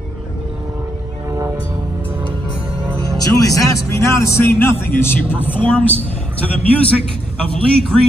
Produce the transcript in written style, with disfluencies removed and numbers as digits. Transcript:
Julie's asked me now to say nothing as she performs to the music of Lee Green.